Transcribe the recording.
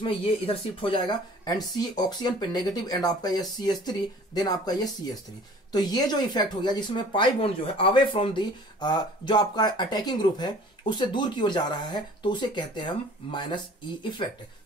ये इधर शिफ्ट हो जाएगा and C oxygen पे नेगेटिव एंड आपका ये CH3, then आपका ये CH3। तो ये जो इफेक्ट हो गया जिसमें पाई बॉन्ड जो है away from the जो आपका अटैकिंग ग्रुप है उससे दूर की ओर जा रहा है, तो उसे कहते हैं हम -E effect.